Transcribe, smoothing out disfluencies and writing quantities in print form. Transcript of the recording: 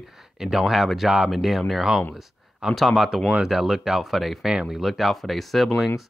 and don't have a job and damn near homeless. I'm talking about the ones that looked out for their family, looked out for their siblings.